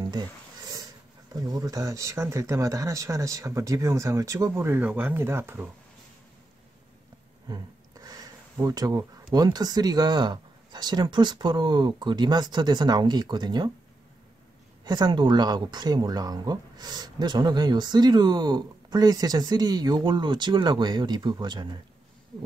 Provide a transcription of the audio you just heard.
한번 요거를 다 시간 될 때마다 하나씩 하나씩 한번 리뷰 영상을 찍어보려고 합니다. 앞으로. 뭐 저거 1, 2, 3가 사실은 플스4로 그 리마스터 돼서 나온 게 있거든요. 해상도 올라가고 프레임 올라간 거. 근데 저는 그냥 요 3로 플레이스테이션 3 요걸로 찍으려고 해요. 리뷰 버전을.